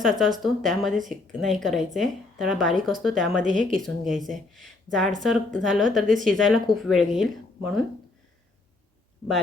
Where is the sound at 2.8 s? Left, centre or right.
Right.